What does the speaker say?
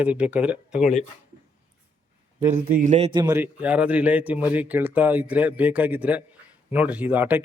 ಬೇಕಾದರೆ ತಗೊಳ್ಳಿ. ಅದೇ ರೀತಿ ಇಲಯತಿ ಮರಿ, ಯಾರಾದರೂ ಇಲಯತಿ ಮರಿ ಕೇಳ್ತಾ ಇದ್ದರೆ, ಬೇಕಾಗಿದ್ದರೆ ನೋಡಿರಿ, ಇದು ಆಟ.